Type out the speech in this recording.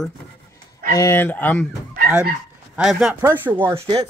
And I have not pressure washed yet.